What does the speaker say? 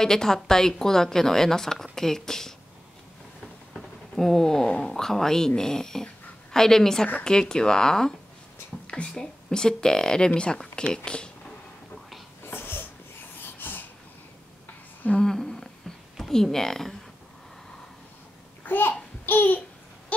でたった1個だけのえなさくケーキ。おー、かわいいね。はい、レミサクケーキは？貸して。見せて、レミサクケーキ。うん、いいね。これ、いい。